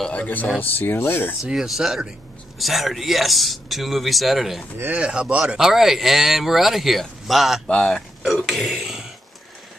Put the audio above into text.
I guess I'll see you later. See you Saturday. Saturday, yes. Two movie Saturday. Yeah, how about it? All right, and we're out of here. Bye. Bye. Okay.